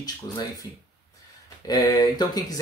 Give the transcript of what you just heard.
Né, enfim. Então quem quiser